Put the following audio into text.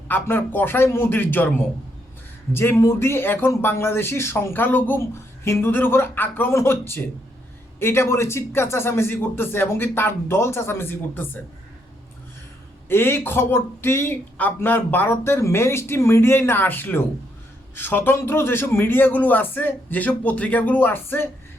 আপনার কসাই মোদির জন্ম। যে মোদি এখন বাংলাদেশি সংখ্যালঘু হিন্দুদের উপর আক্রমণ হচ্ছে এটা বলে চিৎকার চেঁচামেচি করতেছে এবং কি তার দল চেঁচামেচি করতেছে। এই খবরটি আপনার ভারতের মেন স্ট্রিম মিডিয়ায় না আসলেও স্বতন্ত্র যেসব মিডিয়াগুলো আছে, যেসব পত্রিকাগুলো আসছে,